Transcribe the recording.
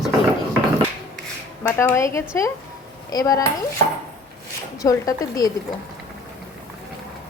বাটা হয়ে গেছে, এবার আমি ঝোলটাতে দিয়ে দিব।